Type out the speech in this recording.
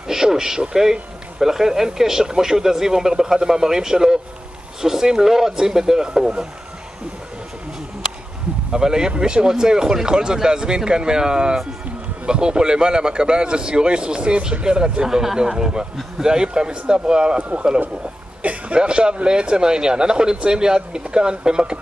שוש, אוקיי? ולכן אין קשר, כמו שיהודה זיו אומר באחד המאמרים שלו, סוסים לא רצים בדרך באומה. אבל מי שרוצה יכול בכל זאת להזמין כאן מהבחור פה למעלה, מהקבלן הזה, סיורי סוסים שכן רצים בדרך באומה. זה האיפכא מסתברא, הפוך על הפוך. ועכשיו לעצם העניין, אנחנו נמצאים ליד מתקן במקביל.